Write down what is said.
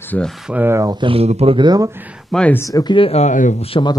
Ao término do programa. Mas eu queria chamar